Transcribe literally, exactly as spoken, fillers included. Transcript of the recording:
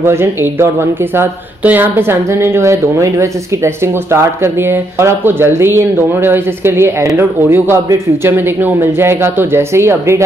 Version eight dot one के साथ। तो यहाँ पे सैमसंग ने जो है दोनों ही डिवाइसेस की टेस्टिंग को स्टार्ट कर दिया है और आपको जल्दी ही इन दोनों डिवाइसेस के लिए एंड्रॉइड ओरियो का अपडेट फ्यूचर में देखने को मिल जाएगा। तो जैसे ही अपडेट।